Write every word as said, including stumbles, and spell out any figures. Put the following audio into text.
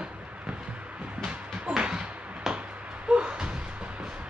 Ooh. Ooh.